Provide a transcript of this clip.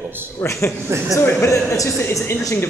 Right. So, but it's an interesting.